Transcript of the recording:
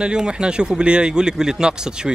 اليوم إحنا نشوفوا بلي يقول لك بلي تناقصت شوية.